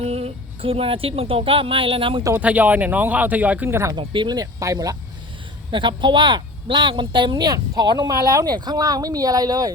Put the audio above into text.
คืนวันอาทิตย์บางโตก็ไม่แล้วนะบางโตทยอยเนี่ยน้องเขาเอาทยอยขึ้นกระถาง2 ปี๊บแล้วเนี่ยไปหมดละ นะครับเพราะว่ารากมันเต็มเนี่ยถอนออกมาแล้วเนี่ยข้างล่างไม่มีอะไรเลย